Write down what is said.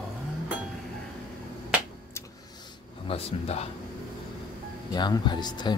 반갑습니다. 양 바리스타입니다.